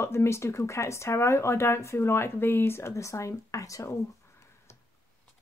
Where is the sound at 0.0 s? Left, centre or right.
Left.